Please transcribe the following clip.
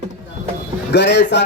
Ganesh.